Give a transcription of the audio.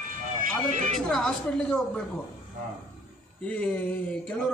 ಆದರೆ ಕಚ್ಚಿದ್ರೆ ಹಾಸ್ಪಿಟ್ಲಿಗೆ ಹೋಗಬೇಕು. ಈ ಕೆಲವರು.